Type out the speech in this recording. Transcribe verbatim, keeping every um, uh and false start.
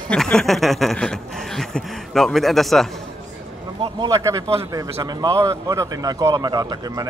No, miten tässä? No, mulle kävi positiivisemmin. Mä odotin noin kolme kautta kymmenen.